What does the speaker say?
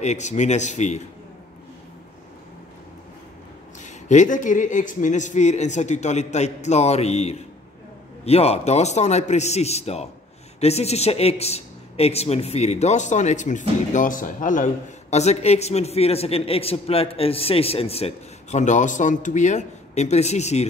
X minus 4. Het ek hierdie x minus 4 in sy totaliteit klaar hier? Ja, daar staan hy presies daar. Dis nie soos 'n x, x min 4 nie. Daar staan x min 4, daar is hy. Hallo. As ek x min 4, as ek in x se plek 'n 6 insit, gaan daar staan 2 en presies hier.